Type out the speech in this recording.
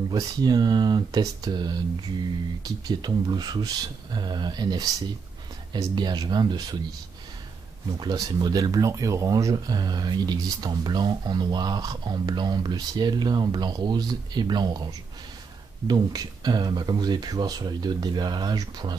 Voici un test du kit piéton Bluetooth NFC SBH20 de Sony. Donc là c'est le modèle blanc et orange. Il existe en blanc, en noir, en blanc bleu ciel, en blanc rose et blanc orange. Donc comme vous avez pu voir sur la vidéo de déballage, pour